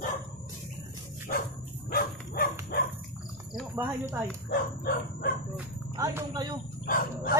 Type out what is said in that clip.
Yung bahay nyo, tay. Ay, doon kayo.